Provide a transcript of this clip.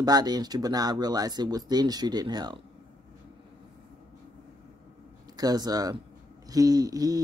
About the industry, but now I realize it was the industry didn't help. Because he